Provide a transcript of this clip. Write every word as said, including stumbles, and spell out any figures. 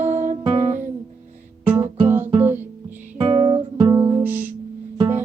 Annem çok ağlıyormuş. Ben.